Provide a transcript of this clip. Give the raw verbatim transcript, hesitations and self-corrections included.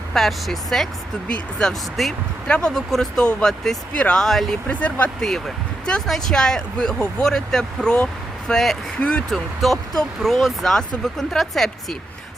Перший секс тобі завжди треба використовувати спіралі, презервативи. Це означає, ви говорите про Verhütung, тобто про засоби контрацепції.